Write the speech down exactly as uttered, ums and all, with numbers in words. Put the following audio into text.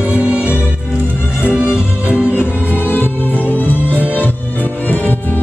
(no speech)